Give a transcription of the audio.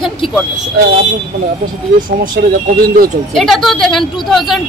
কি করবে। আপনার সাথে যে সমস্যাটা কতদিন ধরে চলছে? এটা তো দেখেন 2000।